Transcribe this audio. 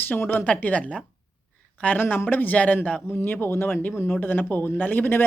കൊണ്ട് വന്ന് തട്ടിയതല്ല. കാരണം നമ്മുടെ വിചാരം എന്താ, മുന്നേ പോകുന്ന വണ്ടി മുന്നോട്ട് തന്നെ പോകുന്നുണ്ട്, അല്ലെങ്കിൽ പിന്നെ.